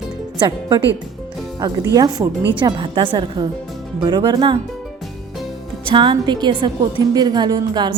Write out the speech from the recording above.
चटपटीत, अगदी या फोडणीच्या भातासारखं, बरोबर ना? छानपैकी असं कोथिंबीर घालून.